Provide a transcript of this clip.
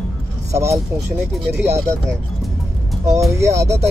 सवाल पूछने की मेरी आदत है और ये आदत।